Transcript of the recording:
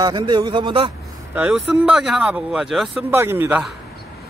근데 여기서 보다, 자, 여기 씀바귀 하나 보고 가죠. 씀바귀입니다.